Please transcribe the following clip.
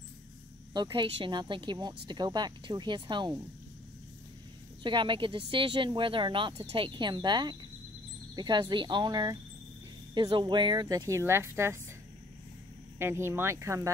Location, I think he wants to go back to his home. So we got to make a decision whether or not to take him back, because the owner is aware that he left us and he might come back.